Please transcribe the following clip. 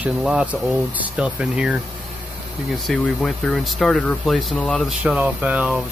Lots of old stuff in here. You can see we went through and started replacing a lot of the shutoff valves.